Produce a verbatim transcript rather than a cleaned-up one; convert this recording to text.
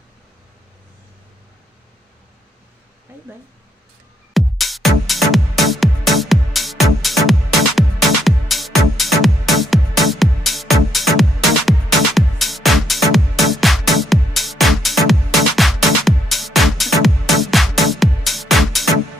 Bye-bye.